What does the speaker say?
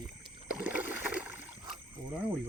ഓടാണ് ഓടി.